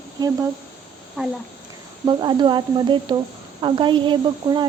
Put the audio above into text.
हे बघ आला. मग आदू आतमध्ये येतो. अगं आई, हे बघ कोण.